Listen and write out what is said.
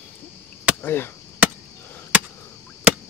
Aya.